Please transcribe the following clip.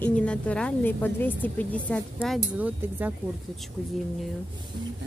И ненатуральные по 255 злотых за курточку зимнюю.